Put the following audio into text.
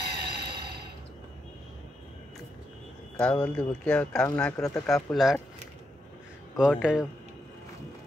का बोल दीपकिया काम ना करत का पुलाट कोटे।